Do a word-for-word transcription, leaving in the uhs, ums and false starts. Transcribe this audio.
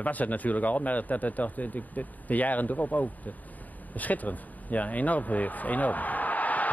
Was het natuurlijk al, maar dat, dat, dat, de, de, de jaren erop ook. Schitterend. Ja, enorm verheugd, enorm.